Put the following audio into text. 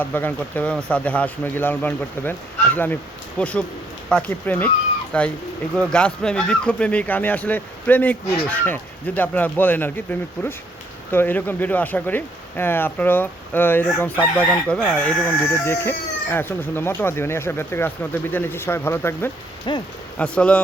বাগান করতে পারবেন, ছাদে হাঁস মুরগি লালন পালন করতে পারবেন। আসলে আমি পশু পাখি প্রেমিক, তাই এগুলো গাছ প্রেমিক, বৃক্ষ প্রেমিক, আমি আসলে প্রেমিক পুরুষ, হ্যাঁ, যদি আপনারা বলেন আর কি, প্রেমিক পুরুষ। তো এরকম ভিডিও আশা করি আপনারাও এরকম ছাদ বাগান করবেন আর এরকম ভিডিও দেখে সুন্দর সুন্দর মতামত দেবেন। এই আশা ব্যক্ত করে আজকের মতো বিদায় নিচ্ছি। সবাই ভালো থাকবেন। হ্যাঁ, আসসালাম।